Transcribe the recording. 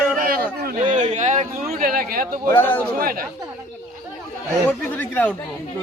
ওর পিছনে কিনা উঠবো।